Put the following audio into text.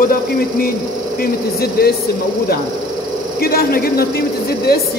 ده قيمة مين؟ قيمة ال ZS الموجودة عندي. كده إحنا جبنا قيمة ال ZS.